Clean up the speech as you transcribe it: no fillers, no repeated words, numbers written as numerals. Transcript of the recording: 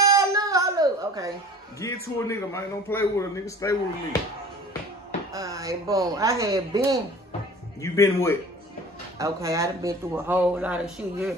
Look, okay. Get to a nigga, man. Don't play with a nigga. Stay with a nigga. Alright, boom. I had been. You been what? Okay, I done been through a whole lot of shit. You heard?